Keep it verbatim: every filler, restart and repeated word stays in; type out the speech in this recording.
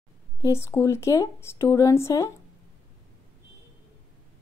ये स्कूल के स्टूडेंट्स हैं।